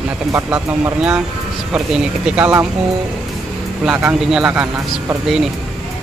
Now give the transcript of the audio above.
Nah, tempat plat nomornya seperti ini. Ketika lampu belakang dinyalakan, nah seperti ini.